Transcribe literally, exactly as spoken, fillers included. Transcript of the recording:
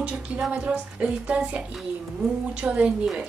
Muchos kilómetros de distancia y mucho desnivel.